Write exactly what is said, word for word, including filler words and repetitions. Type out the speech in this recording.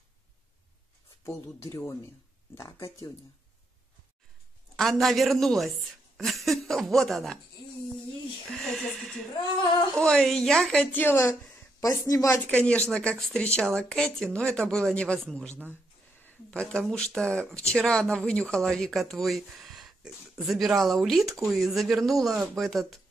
В полудреме. Да, Катюня? Она вернулась. Вот она. Ой, я хотела поснимать, конечно, как встречала Кэти, но это было невозможно. Потому что вчера она вынюхала, Вика, твой, забирала улитку и завернула в этот.